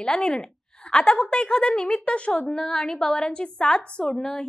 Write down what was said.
निर्णय. आता फक्त एखादं निमित्त शोधणं आणि पवारांची साथ सोडणं.